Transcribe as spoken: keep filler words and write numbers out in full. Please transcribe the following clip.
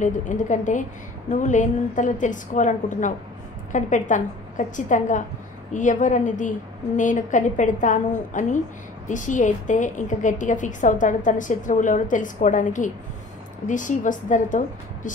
లేదు, ఎందుకంటే నువ్వు లేనంతలో తెలుసుకోవాలనుకుంటున్నావు. కనిపెడతాను ఖచ్చితంగా, ఎవరనేది నేను కనిపెడతాను అని రిషి అయితే ఇంకా గట్టిగా ఫిక్స్ అవుతాడు తన శత్రువులు ఎవరో తెలుసుకోవడానికి. రిషి వసుధరతో.